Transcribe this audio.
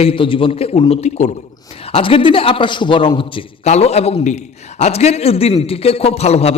জীবনকে উন্নতি করবে। আজকের দিনে আপনার শুভ রং হচ্ছে কালো এবং নীল। আজকের দিনটিকে খুব ভালোভাবে।